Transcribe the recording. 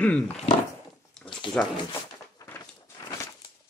Scusatemi.